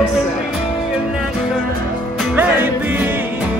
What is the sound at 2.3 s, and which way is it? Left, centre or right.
Music, centre.